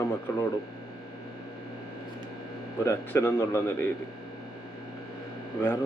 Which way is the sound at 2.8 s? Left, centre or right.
Centre.